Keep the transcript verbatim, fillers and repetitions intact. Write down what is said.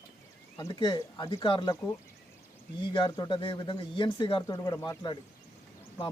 అందుకే అధికారులకు ఈ గారితో, అదేవిధంగా ఈఎన్సీ గారితో కూడా మాట్లాడి. మా.